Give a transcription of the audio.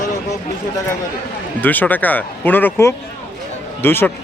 200 টাকা করে। 200 টাকা 15 খুব 200।